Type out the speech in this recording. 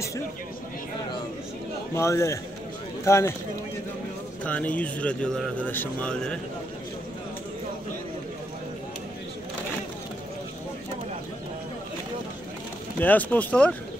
İstiyor? Mavilere. Tane. Tane 100 lira diyorlar arkadaşlar mavilere. Beyaz postalar?